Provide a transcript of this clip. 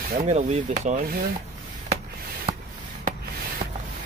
I'm going to leave this on here.